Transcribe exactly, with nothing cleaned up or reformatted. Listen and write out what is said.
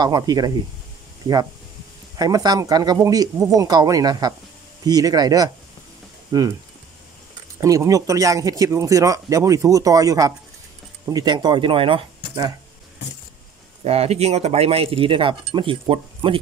เอาหัวพี่ก็ได้พี่ พี่ครับ ให้มันซ้ำกันกับวงที่วงเก่ามานี่นะครับ พี่เล็กไรเด้อ อืม อันนี้ผมยกตัวอย่างเฮ็ดคลิปให้ผมซื้อเนาะเดี๋ยวผมสิสู้ต่ออยู่ครับ ผมสิแต่งต่ออีกจักหน่อยเนาะนะ อ่าที่จริงเอาแต่ใบไม้ที่ดีเด้อครับ มันที่กดมันที่